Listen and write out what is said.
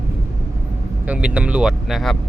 เครื่องบินตำรวจนะครับ